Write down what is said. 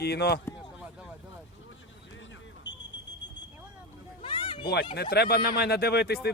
Спокійно. Бодь, не треба на мене дивитись, ти.